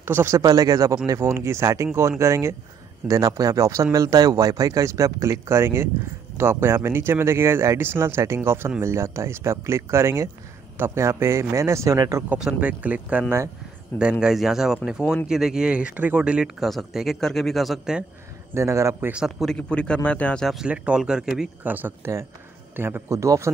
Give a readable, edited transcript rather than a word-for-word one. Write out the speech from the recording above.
तो सबसे पहले गाइस आप अपने फ़ोन की सेटिंग को ऑन करेंगे, then आपको यहाँ पे ऑप्शन मिलता है वाईफाई का, इस पर आप क्लिक करेंगे तो आपको यहाँ पे नीचे में देखिएगा एडिशनल सेटिंग का ऑप्शन मिल जाता है। इस पर आप क्लिक करेंगे तो आपको यहाँ पे manage save network option पे क्लिक करना है। Then guys यहाँ से आप अपने फ़ोन की देखिए हिस्ट्री को डिलीट कर सकते हैं, एक एक करके भी कर सकते हैं। Then अगर आपको एक साथ पूरी की पूरी करना है तो यहाँ से आप सिलेक्ट ऑल करके भी कर सकते हैं। तो यहाँ पे आपको दो ऑप्शन।